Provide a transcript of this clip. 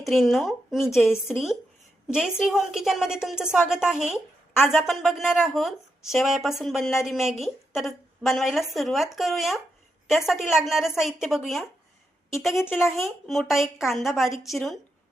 मैत्रिणींनो, मी जयश्री, जयश्री होम किचनमध्ये तुमचं स्वागत आहे. आज आपण बघणार आहोत शेवयापासून बनणारी मॅगी. तर बनवायला सुरुवात करूया. त्यासाठी लागणारं साहित्य बघूया. इथं घेतलेला आहे मोठा एक कांदा बारीक चिरून.